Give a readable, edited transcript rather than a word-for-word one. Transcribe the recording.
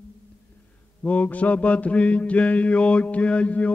Δόξα Πατρί και Υιό και Αγίο.